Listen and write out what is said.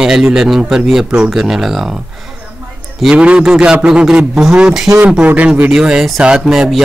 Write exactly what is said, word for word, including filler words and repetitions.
L you learning पर भी upload करने लगा हूँ। ये वीडियो क्योंकि आप लोगों के लिए बहुत ही इम्पोर्टेंट वीडियो है। साथ में अब।